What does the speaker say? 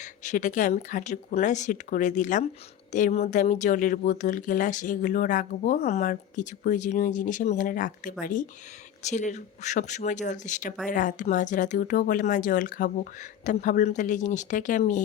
সেটাকে আমি খাটের কোনায় সেট করে দিলাম। তো এর মধ্যে আমি জলের বোতল, গ্লাস এগুলো রাখবো। আমার কিছু প্রয়োজনীয় জিনিস আমি এখানে রাখতে পারি। ছেলের সবসময় জল তেষ্টা পায়, রাতে মাঝরাতে উঠেও বলে মা জল খাবো। তো আমি ভাবলাম তাহলে এই জিনিসটাকে আমি